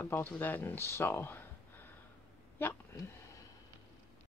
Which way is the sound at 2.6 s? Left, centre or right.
Left.